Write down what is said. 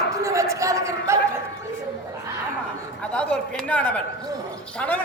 வச்சுக்காதுக்கு இருந்தா கற்பழிக்கிறவங்களா? ஆமா, அதாவது ஒரு பெண்ணானவள் கணவன்.